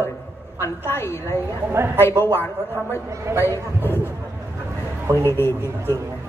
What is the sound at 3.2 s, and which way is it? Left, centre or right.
Speech, right.